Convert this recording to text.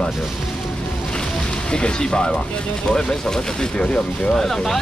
对。你给400吧，无彼免送，我绝对对，你也毋对啊。